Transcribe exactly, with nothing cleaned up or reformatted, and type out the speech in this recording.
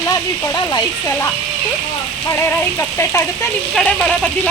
ನೀವು ಕೊಡೋ ಲೈಕ್ಸ್ ಎಲ್ಲ. ಮಳೆ ರಾಯಿ ಕಪ್ಪೆಟ್ಟಾಗುತ್ತೆ. ನಿಮ್ಮ ಕಡೆ ಮಳೆ ಬಂದಿಲ್ಲ.